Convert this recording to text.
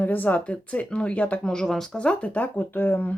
В'язати це, ну, я так можу вам сказати, так, от.